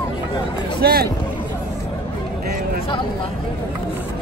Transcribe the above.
زين. ان شاء الله.